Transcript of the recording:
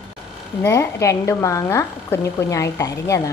ഇത് 2 മാങ്ങ കുഞ്ഞു കുഞ്ഞായിട്ട് അരിഞ്ഞതാണ്.